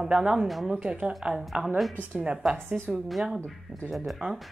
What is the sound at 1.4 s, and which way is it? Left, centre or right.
Speech, centre.